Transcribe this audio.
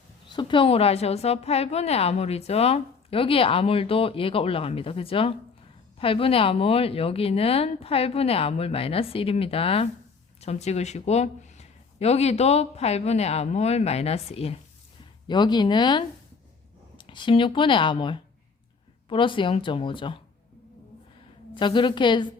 수평으로 하셔서 8분의 암홀이죠. 여기에 암홀도 얘가 올라갑니다. 그죠? 8분의 암홀, 여기는 8분의 암홀 마이너스 1입니다. 점 찍으시고 여기도 8분의 암홀 마이너스 1. 여기는 16분의 암홀 플러스 0.5죠. 자, 그렇게.